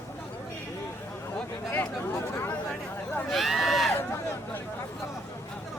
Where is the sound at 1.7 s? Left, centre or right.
Left.